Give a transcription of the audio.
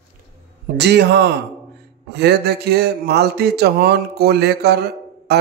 जी हाँ, ये देखिए मालती चौहान को लेकर।